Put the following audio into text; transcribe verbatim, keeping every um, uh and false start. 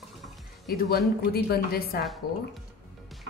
ಇದು ಒಂದು ಕುದಿ ಬಂದರೆ ಸಾಕು.